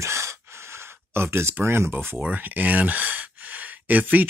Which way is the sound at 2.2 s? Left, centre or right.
Right.